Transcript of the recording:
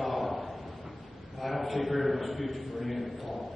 I don't see very much future for any of the farms.